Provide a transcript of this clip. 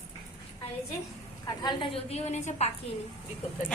আর এই যে কাঁঠালটা যদিও এনেছে পাকিয়ে।